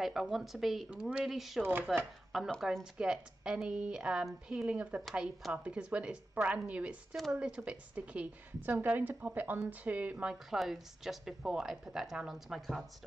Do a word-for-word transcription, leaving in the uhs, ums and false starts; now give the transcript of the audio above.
I want to be really sure that I'm not going to get any um, peeling of the paper, because when it's brand new it's still a little bit sticky. So I'm going to pop it onto my clothes just before I put that down onto my cardstock.